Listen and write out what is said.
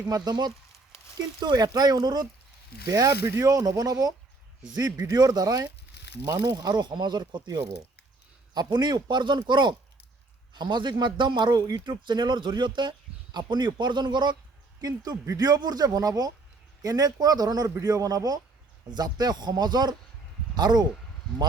মাধ্যমত। কিন্তু এটাই অনুৰোধ, বেয়া ভিডিঅ' নবনাব, যি ভিডিঅ'ৰ দ্বাৰাই মানুহ আৰু সমাজৰ ক্ষতি হ'ব। আপুনি উপাৰ্জন কৰক, সামাজিক মাধ্যম আৰু ইউটিউব চেনেলৰ জৰিয়তে আপুনি উপাৰ্জন কৰক, কিন্তু ভিডিঅ'বোৰ যে বনাব, এনেকুৱা ধৰণৰ ভিডিঅ' বনাব যাতে সমাজৰ আৰু।